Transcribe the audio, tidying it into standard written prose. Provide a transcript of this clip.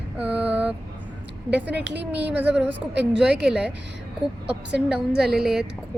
Definitely मी माझा प्रवास खूप एन्जॉय केला आहे. खूप ups and down झालेले आहेत. खूप.